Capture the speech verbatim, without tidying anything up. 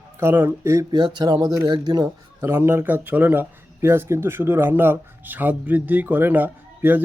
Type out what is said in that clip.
কারণ এই পেঁয়াজ ছাড়া আমাদের একদিনও রান্নার কাজ চলে না। পেঁয়াজ কিন্তু শুধু রান্নার স্বাদ বৃদ্ধি করে না, পেঁয়াজ।